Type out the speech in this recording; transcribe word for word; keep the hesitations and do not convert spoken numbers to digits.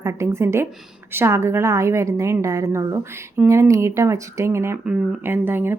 കട്ടിങ്സിന്റെ ശാഖകളായി വരുന്നേ ഉണ്ടായിരുന്നുള്ളൂ. ഇങ്ങനെ നീട്ടം വച്ചിട്ട് ഇങ്ങനെ എന്താ ഇങ്ങനെ.